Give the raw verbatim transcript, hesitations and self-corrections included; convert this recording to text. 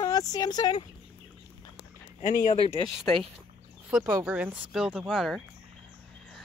Oh, Samson! Any other dish, they flip over and spill the water.